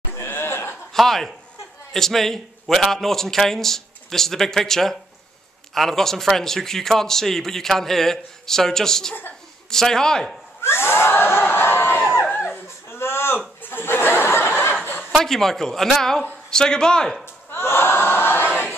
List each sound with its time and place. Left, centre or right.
0.1 s a sound: left
0.9 s a man's voice: centre
10.6 s crowd: left
12.5 s baby cry: left
13.6 s laughter: left
15.1 s a man's voice: centre
17.2 s a sound: left